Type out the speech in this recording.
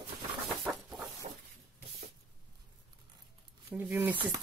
Любимая сестра.